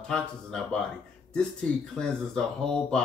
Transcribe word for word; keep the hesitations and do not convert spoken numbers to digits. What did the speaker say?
Toxins in our body. This tea cleanses the whole body.